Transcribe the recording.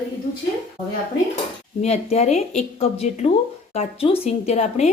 લીધું છે. હવે આપણે મેં અત્યારે 1 કપ જેટલું કાચું સિંગ તેલ આપણે.